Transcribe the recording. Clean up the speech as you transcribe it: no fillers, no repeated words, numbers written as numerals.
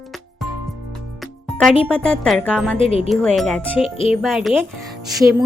কারি পাতার তড়কা আমাদের রেডি হয়ে গেছে। এবারে।